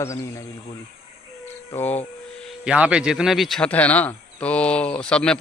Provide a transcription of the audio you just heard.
ज़मीन है बिल्कुल। तो यहाँ पे जितने भी छत है ना, तो सब में।